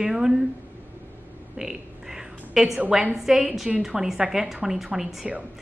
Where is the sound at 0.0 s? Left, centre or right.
Centre.